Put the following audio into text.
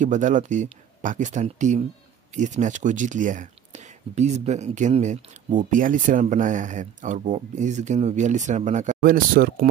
की बदौलत ही पाकिस्तान टीम इस मैच को जीत लिया है। 20 गेंद में वो 42 रन बनाया है और वो 20 गेंद में 42 रन बनाकर भुवनेश्वर कुमार।